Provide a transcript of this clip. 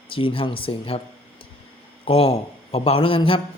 จีนฮั่งเส็งครับ ก็เบาๆแล้วกันครับ